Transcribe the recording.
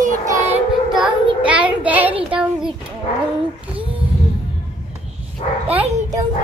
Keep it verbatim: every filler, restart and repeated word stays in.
Time, donkey time, daddy, donkey, donkey. Daddy, donkey.